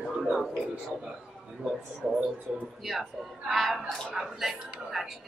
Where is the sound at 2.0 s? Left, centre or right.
Centre.